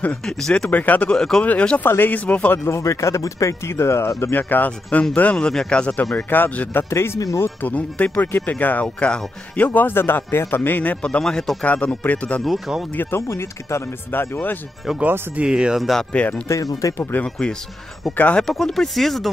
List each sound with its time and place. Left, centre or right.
0.2 s a man's voice: centre
1.1 s a man's voice: centre
2.5 s a man's voice: left
7.6 s a man's voice: left
12.4 s speech: centre
12.9 s speech: left
15.0 s speech: right
15.4 s speech: centre
16.1 s a man's voice: centre
18.4 s speech: centre